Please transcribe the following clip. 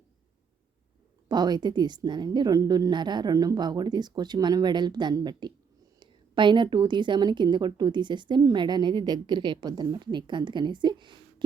పావు అయితే తీస్తున్నానండి. 2.5 2.25 కూడా తీసుకోవచ్చు మనం వెడల్పు దాన్ని బట్టి. పైన 2 తీసామని కింద కూడా 2 తీసేస్తే మెడ అనేది దగ్గరికి అయిపోద్ది అనమాట నెక్. అందుకనేసి.